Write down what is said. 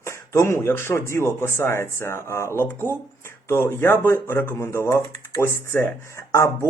Тому, якщо діло касається Лобко, то я би рекомендував ось це. Або